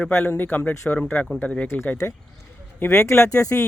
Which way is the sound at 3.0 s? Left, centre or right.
Left.